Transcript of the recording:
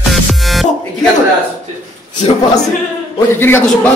Εκεί κάτω. Σε φάση. Όχι, εκείνη για το συμπάσχω.